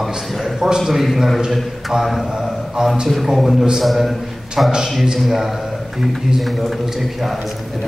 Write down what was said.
Obviously, right? Portions of it you can leverage it on typical Windows 7 Touch using those APIs and